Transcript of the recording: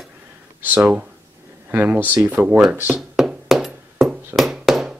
So, and then we'll see if it works. So.